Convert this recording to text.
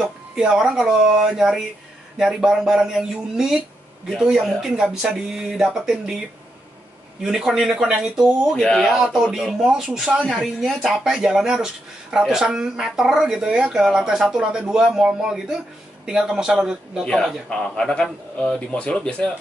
Ya orang kalau nyari barang-barang yang unik gitu, yang mungkin nggak bisa didapetin di unicorn-unicorn yang itu gitu ya, atau di mall susah nyarinya, capek jalannya harus ratusan meter gitu ya, ke lantai 1, lantai 2, mall-mall gitu, tinggal ke moselo.com aja. Karena kan di Moselo biasanya